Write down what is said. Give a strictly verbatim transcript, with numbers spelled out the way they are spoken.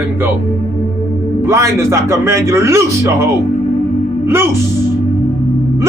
Him go. Blindness, I command you to loose your hold. Loose.